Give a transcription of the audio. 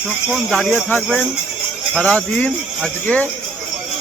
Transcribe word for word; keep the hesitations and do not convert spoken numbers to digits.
যতক্ষণ দাঁড়িয়ে থাকবেন সারাদিন আজকে।